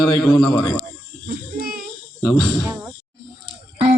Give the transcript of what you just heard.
എന്നാ പറയുന്നത്.